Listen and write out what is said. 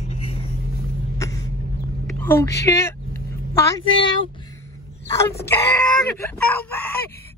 Oh shit. Moxie, help. I'm scared. Help me.